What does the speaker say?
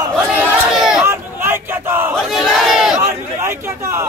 కార్మికుల ఐక్యత, కార్మికుల ఐక్యత.